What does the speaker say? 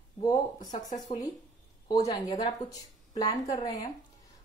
वो सक्सेसफुली हो जाएंगे। अगर आप कुछ प्लान कर रहे हैं।